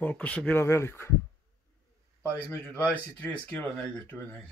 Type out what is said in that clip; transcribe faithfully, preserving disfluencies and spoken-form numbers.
Koliko su bila veliko? Pa između dvadeset i trideset kila negde tu negde.